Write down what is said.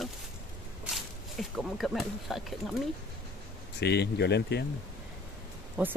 Es como que me lo saquen a mí. Sí, yo le entiendo. O sea,